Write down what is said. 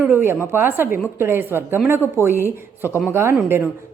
యమపాస విముక్తుడై స్వర్గమునకు పోయి సుఖముగా నుండెను.